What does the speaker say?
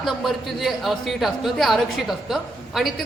नंबरचे जे सीट असतं ते आरक्षित असतं आणि ते.